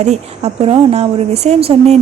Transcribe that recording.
சரி, அப்புறம் நான் ஒரு விஷயம் சொன்னேன்.